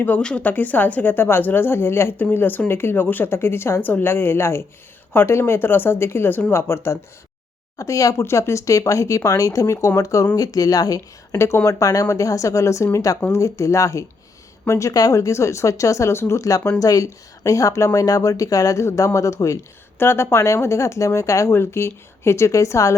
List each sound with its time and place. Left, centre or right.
0.2 s a woman's voice: centre
0.4 s speech: left
7.8 s speech: left
8.1 s speech: left
10.3 s speech: left
11.3 s speech: left
11.7 s speech: left
16.5 s speech: left
18.9 s speech: left
20.0 s speech: left
21.5 s speech: left